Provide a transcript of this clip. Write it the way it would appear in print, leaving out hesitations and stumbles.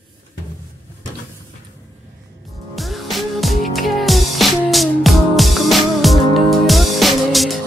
I will be catching Pokemon in New York City.